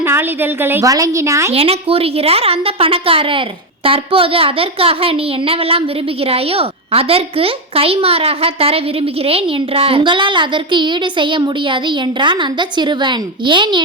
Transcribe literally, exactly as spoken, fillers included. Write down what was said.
நாளிதழ்களை வழங்கினாய் என கூறுகிறார் அந்த பணக்காரர். தற்போது அதற்காக நீ என்னவெல்லாம் விரும்புகிறாயோ அதற்கு கைமாறாக தர விரும்புகிறேன் என்றார். உங்களால் அதற்கு ஈடு செய்ய முடியாது என்றான் அந்த சிறுவன். ஏன்?